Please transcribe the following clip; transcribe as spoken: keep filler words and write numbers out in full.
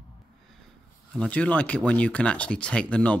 And I do like it when you can actually take the knob.